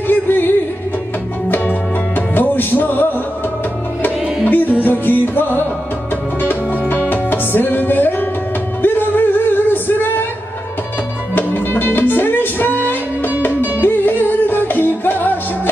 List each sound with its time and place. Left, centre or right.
0.1 s music: left
6.9 s music: left
11.3 s music: left